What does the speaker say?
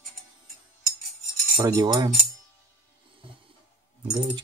Продеваем гаечку.